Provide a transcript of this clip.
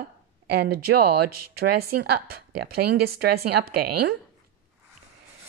and George dressing up. They are playing this dressing up game.